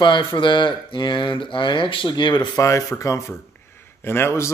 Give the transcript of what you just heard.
5 for that, and I actually gave it a 5 for comfort. And that was